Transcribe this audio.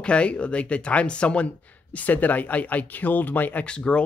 Okay, like the time someone said that I killed my ex-girl.